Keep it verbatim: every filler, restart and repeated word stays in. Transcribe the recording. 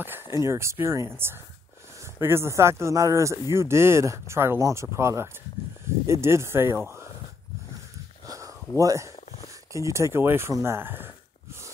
And your experience. Because the fact of the matter is, you did try to launch a product. It did fail. What can you take away from that?